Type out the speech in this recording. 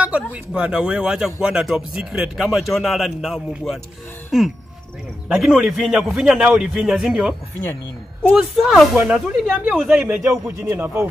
Bwana wewe wacha kuwa na top secret kama Chona ala ninamu bwana. Lakini ulifinya kufinya nao ulifinya, si ndio? Kufinya nini? Usaa bwana, uliniambia usaa imejaa huku chini nafaa.